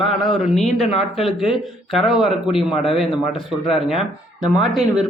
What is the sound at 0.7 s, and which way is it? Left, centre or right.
Speech, left.